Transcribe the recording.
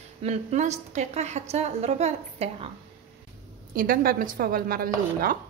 من 12 دقيقة حتى لربع ساعة. إذا بعد ما تفور المرة الأولى.